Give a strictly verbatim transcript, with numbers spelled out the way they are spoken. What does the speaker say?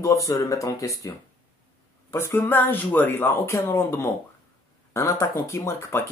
Doivent se remettre en question. Parce que ma un joueur, il a aucun rendement. Un attaquant qui marque pas.